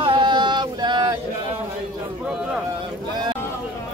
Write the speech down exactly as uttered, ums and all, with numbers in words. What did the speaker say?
لا إله إلا الله.